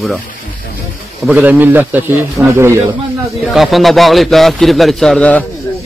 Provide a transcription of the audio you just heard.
Bura. Bu qədər millət də ki, ona görə yığılıb. Qapını da bağlayıblar, giriblər içəridə.